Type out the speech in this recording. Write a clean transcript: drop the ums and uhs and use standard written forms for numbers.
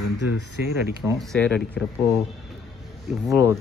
வந்து சேர் அடிக்கும். சேர் அடிக்கிறப்போ இவ்வளோ.